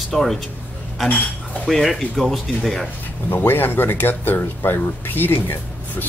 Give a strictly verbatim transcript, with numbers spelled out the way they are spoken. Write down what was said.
Storage and where it goes in there. And the way I'm going to get there is by repeating it for